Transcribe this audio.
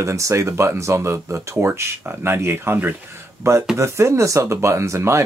Than, say, the buttons on the Torch 9800. But the thinness of the buttons, in my